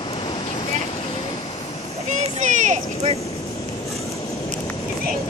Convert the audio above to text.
What is it? Is it?